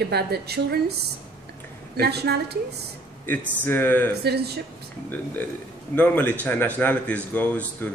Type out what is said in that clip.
About the children's nationalities? It's citizenship? Normally, nationalities goes to.